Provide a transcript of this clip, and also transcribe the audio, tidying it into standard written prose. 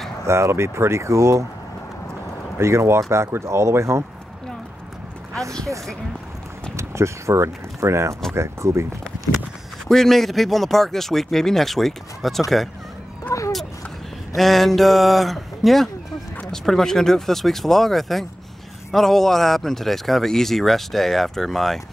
That'll be pretty cool. Are you going to walk backwards all the way home? No. I'll just do it right now. Just for now. Okay, cool beans. We didn't make it to people in the park this week. Maybe next week. That's okay. And yeah, that's pretty much going to do it for this week's vlog, I think. Not a whole lot happening today. It's kind of an easy rest day after my